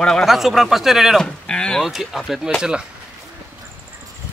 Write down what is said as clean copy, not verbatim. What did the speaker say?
அதான் சூப்பராக first ready ஆயிடும். ஓகே, அப்போ எடுத்து வச்சிடலாம்.